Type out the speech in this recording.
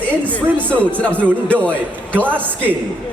In Swimsuit สนับสนุนโดย Glass Skin.